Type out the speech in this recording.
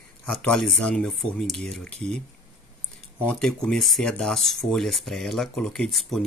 Atualizando meu formigueiro aqui. Ontem eu comecei a dar as folhas para ela, coloquei disponível.